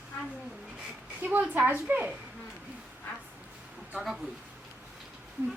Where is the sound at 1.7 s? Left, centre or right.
Right.